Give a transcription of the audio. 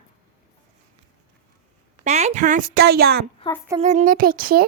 Ben hastayım. Hastalığın ne peki?